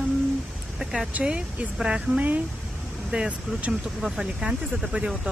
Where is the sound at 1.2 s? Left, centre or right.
Centre.